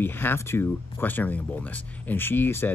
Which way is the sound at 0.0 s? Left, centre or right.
Centre.